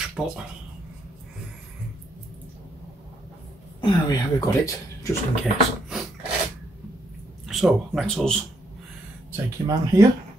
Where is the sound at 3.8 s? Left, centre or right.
Centre.